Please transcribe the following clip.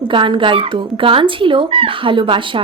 গান গাইতো। গান ছিল ভালোবাসা।